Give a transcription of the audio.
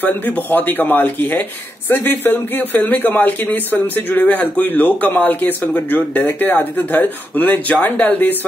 Film भी बहुत ही कमाल की है। सिर्फ ये फिल्म ही कमाल की नहीं, इस फिल्म से जुड़े हुए हर कोई लोग कमाल के। इस फिल्म का जो डायरेक्टर आदित्य धर, उन्होंने जान डाल दी इस।